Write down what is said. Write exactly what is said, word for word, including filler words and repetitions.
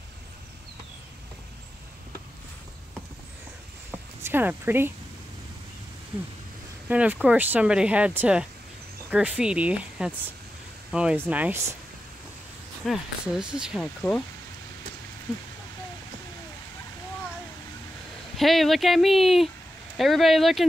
It's kind of pretty. And of course somebody had to graffiti. That's always nice. Ah, so this is kind of cool. Hey, look at me! Everybody look and